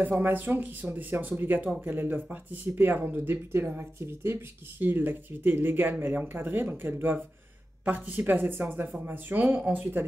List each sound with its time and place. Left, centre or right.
0.1 s speech: right